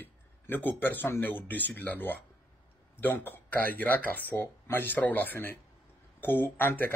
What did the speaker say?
Ne ko personne n'est au-dessus de la loi. Donc k'a yira k'a fɔ magistrat la fɛnɛ ko an tɛ.